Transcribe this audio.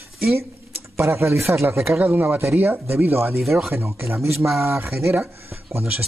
Y para realizar la recarga de una batería, debido al hidrógeno que la misma genera cuando se